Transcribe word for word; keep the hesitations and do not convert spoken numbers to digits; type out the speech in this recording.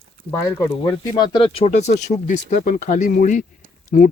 बाहेर काढू. वरती मात्र छोटंसं शूप दिसतं, पण खाली मुळी. मोठी.